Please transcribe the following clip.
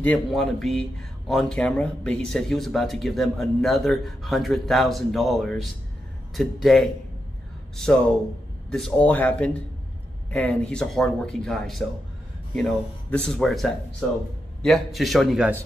Didn't want to be on camera, but he said he was about to give them another $100,000 today. So this all happened, and he's a hardworking guy. So, you know, this is where it's at. So yeah, just showing you guys.